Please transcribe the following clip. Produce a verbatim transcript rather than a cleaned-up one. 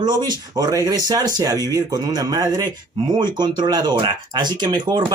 Blobby's o regresarse a vivir con una madre muy controladora. Así que mejor